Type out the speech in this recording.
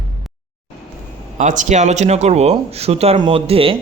আজকে আলোচনা করব সুতার মধ্যে।